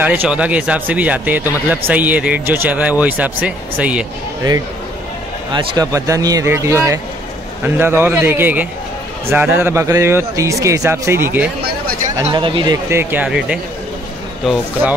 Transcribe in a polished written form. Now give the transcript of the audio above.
14.5 के हिसाब से भी जाते हैं, तो मतलब सही है रेट जो चल रहा है वो हिसाब से सही है रेट। आज का पता नहीं है रेट जो है, अंदर और देखेंगे। ज़्यादातर बकरे जो 30 के हिसाब से ही दिखे। अंदर अभी देखते हैं क्या रेट है। तो क्राउड।